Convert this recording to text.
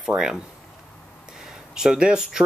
Diaphragm. So this